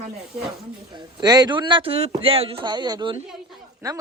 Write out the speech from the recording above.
เอ้ยดุนนะถือแยวอยู่ไสเอ้ยดุน น้ำ.